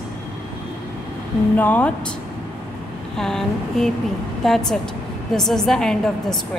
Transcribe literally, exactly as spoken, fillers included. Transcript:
Not an A P. That's it. This is the end of this question.